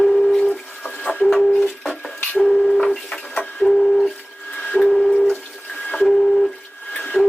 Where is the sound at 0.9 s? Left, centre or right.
Left.